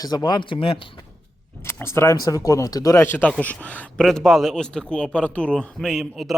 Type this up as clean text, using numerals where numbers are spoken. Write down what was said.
Забаганки ми стараємося виконувати. До речі, також придбали ось таку апаратуру. Ми їм одразу.